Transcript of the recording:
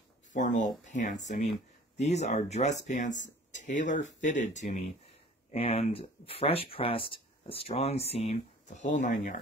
Formal pants. I mean, these are dress pants tailor fitted to me and fresh pressed, a strong seam, the whole 9 yards.